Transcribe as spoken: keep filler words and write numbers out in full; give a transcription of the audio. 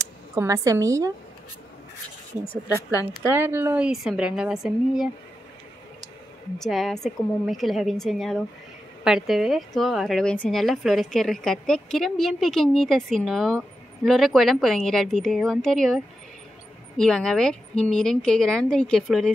con más semillas. Pienso trasplantarlo y sembrar nuevas semillas. Ya hace como un mes que les había enseñado parte de esto. Ahora les voy a enseñar las flores que rescaté, que eran bien pequeñitas. Si no lo recuerdan, pueden ir al video anterior y van a ver. Y miren qué grandes y qué flores.